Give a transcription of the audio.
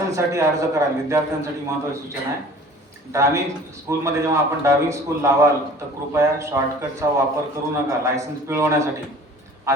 साठी अर्ज करा. विद्यार्थ्यांसाठी महत्त्वाची सूचना आहे. ड्रायव्हिंग स्कूलमध्ये जेव्हा आपण ड्रायव्हिंग स्कूल लावाल तर कृपया शॉर्टकटचा वापर करू नका लायसन्स मिळवण्यासाठी.